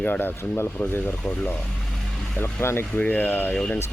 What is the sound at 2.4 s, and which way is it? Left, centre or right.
Speech, left.